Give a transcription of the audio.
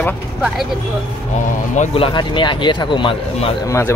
অঁ, মই গোলাঘাট এনেই আহিয়ে থাকোঁ মাজে।